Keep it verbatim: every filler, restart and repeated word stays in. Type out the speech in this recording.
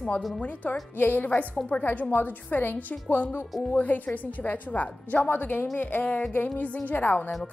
Modo no monitor, e aí ele vai se comportar de um modo diferente quando o Ray Tracing estiver ativado. Já o modo game é games em geral, né? No